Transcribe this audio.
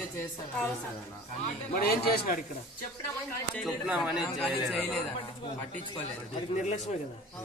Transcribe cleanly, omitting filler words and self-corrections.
మరి ఏం చేసినాడు ఇక్కడ? చెప్పినామని చేయలేదు, పట్టించుకోలేదు. మరి నిర్లక్ష్యమే కదా.